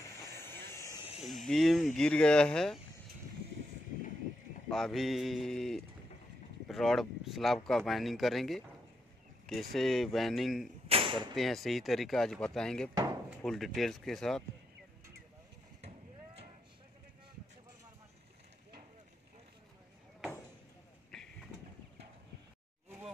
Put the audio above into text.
Beam गिर गया है, अभी रॉड स्लैब का बाइंडिंग करेंगे। कैसे बाइंडिंग करते हैं सही तरीका आज बताएंगे फुल डिटेल्स के साथ।